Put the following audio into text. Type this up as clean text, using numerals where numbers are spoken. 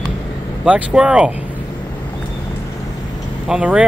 Black squirrel on the rail.